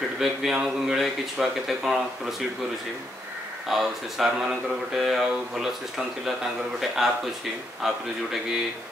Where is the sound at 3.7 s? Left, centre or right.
Centre.